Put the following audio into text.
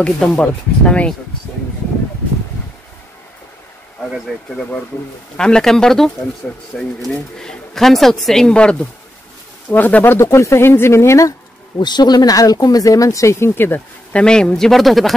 جدا برضو. تمام. 95 جنيه. حاجة زي كده برضو. عامله كام برضو؟ 95 جنيه. 95 برضو. واخده برضو كلفه هندي من هنا، والشغل من على الكم زي ما أنتم شايفين كده. تمام. دي برضو هتبقى.